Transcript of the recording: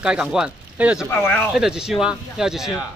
该仝款，彼个一箱啊，彼个一箱。